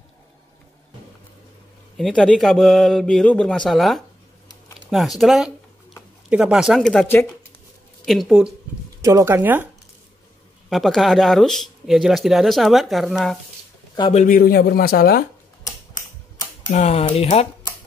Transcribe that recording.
Ini tadi kabel biru bermasalah. Nah, setelah kita pasang, kita cek input colokannya. Apakah ada arus? Ya jelas tidak ada sahabat, karena kabel birunya bermasalah. Nah, lihat.